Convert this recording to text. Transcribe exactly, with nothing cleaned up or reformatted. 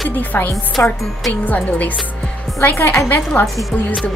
To define certain things on the list. Like I, I bet a lot of people use the